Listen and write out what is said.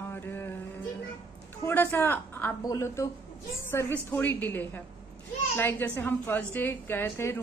और थोड़ा सा आप बोलो तो सर्विस थोड़ी डिले है। लाइक जैसे हम फर्स्ट डे गए थे।